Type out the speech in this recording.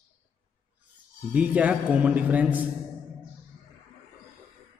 B क्या है? Common difference.